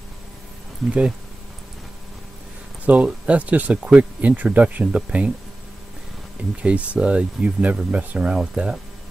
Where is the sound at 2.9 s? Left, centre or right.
Centre.